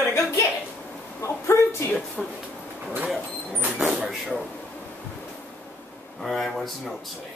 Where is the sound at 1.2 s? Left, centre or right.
Left.